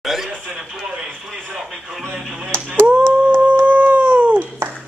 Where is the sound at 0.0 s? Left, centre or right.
Centre.